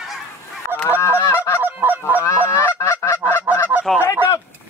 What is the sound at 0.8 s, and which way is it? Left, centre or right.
Goose, left.